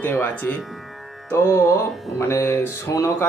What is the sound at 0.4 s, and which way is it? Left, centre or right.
Speech, left.